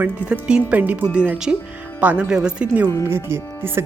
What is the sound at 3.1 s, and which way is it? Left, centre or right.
Speech, right.